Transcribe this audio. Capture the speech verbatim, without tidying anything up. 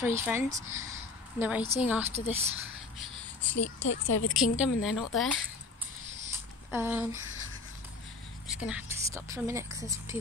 Three friends narrating after this sleep takes over the kingdom and they're not there. Um, I'm just gonna have to stop for a minute because there's people.